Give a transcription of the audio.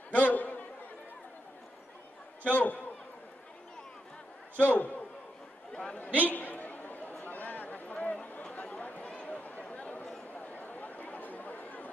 6, 7, 7, 9.